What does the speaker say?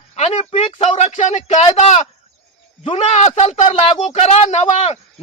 आणि पीक संरक्षण कायदा जुना असेल तर लागू करा, नवा.